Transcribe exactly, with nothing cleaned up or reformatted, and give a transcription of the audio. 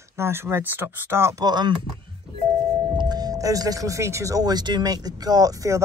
Nice red stop start button. Those little features always do make the car feel